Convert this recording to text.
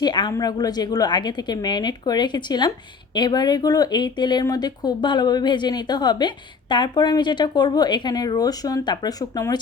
আমড়াগুলো যেগুলো আগে থেকে ম্যারিনেট করে রেখেছিলাম, এবার এগুলো এই তেলের মধ্যে খুব ভালোভাবে ভেজে নিতে হবে। তারপর আমি যেটা করব, এখানে রসুন, তারপরে শুকনো মরিচ।